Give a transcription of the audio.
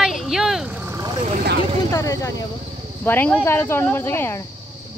यो पुल तरेर जाने अब। भर्याङ उकालो चढ्नुपर्छ क्या यहाँबाट।